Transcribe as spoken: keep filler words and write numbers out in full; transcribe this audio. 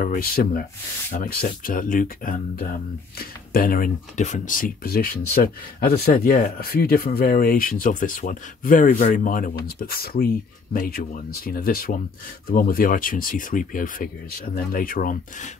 Very similar, um, except uh, Luke and um, Ben are in different seat positions. So, as I said, yeah, a few different variations of this one, very, very minor ones, but three major ones. You know, this one, the one with the R two and C three P O figures, and then later on